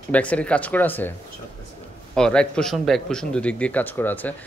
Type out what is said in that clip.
Back সাইডে কাজ করা আছে, ও right portion back portion দুদিক দিয়ে কাজ করা আছে।